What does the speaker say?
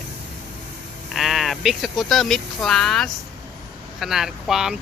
Big Scooter Mid Class ขนาดความ